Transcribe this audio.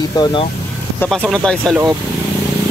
Dito, no? So pasok na tayo sa loob.